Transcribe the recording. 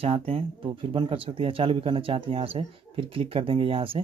चाहते हैं तो फिर बंद कर सकते हैं, चालू भी करना चाहते हैं यहाँ से फिर क्लिक कर देंगे यहाँ से।